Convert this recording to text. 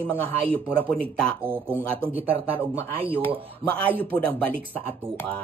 Mga hayop mura po nig tao, kung atong gitartar og maayo, maayo pod ang balik sa atoa.